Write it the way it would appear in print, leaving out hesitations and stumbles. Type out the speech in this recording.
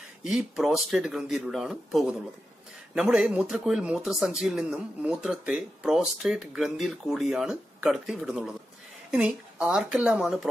ഈ പ്രോസ്റ്റേറ്റ് ഗ്രന്ഥിയിലൂടെയാണ് പോകുന്നുള്ളത്. നമ്മുടെ മൂത്രക്കുഴൽ മൂത്രസഞ്ചിയിൽ നിന്നും മൂത്രത്തെ പ്രോസ്റ്റേറ്റ് ഗ്രന്ഥിയിൽ കൂടിയാണ് കടത്തി വിടുന്നുള്ളത്. ഇനി ആർക്കെല്ലാമാണ്